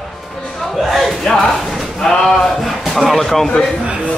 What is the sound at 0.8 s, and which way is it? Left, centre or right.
Battle cry, centre.